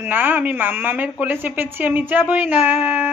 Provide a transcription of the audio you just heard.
না, আমি মাম্মামের কোলে চেপেছি, আমি যাবই না।